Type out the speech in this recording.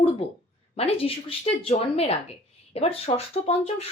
পূর্ব, মানে যীশুখ্রিস্টের জন্মের আগে। এবার ষষ্ঠ পঞ্চম।